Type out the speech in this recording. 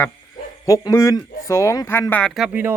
ครับ 62,000 บาทครับพี่น้อง